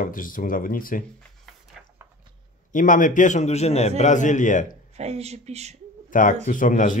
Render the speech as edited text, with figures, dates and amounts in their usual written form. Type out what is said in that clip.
Też są zawodnicy. I mamy pierwszą drużynę, Brazylię. Fajnie, że pisze. Tak, tu są nazwiska.